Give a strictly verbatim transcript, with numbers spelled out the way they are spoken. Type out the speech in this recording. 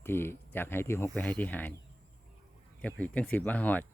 ที่จากไหที่หกไปไหที่ห้านี่ จังผีจังสิบมาฮอด